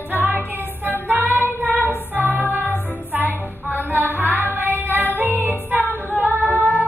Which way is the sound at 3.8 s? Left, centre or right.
Right.